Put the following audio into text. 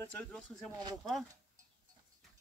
چای درست کنیم امرو خان.